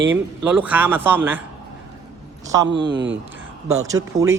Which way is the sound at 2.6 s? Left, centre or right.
Right.